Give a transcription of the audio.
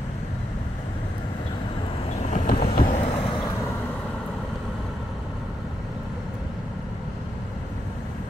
(no speech)